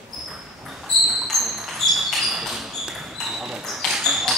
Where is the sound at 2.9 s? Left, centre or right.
Centre.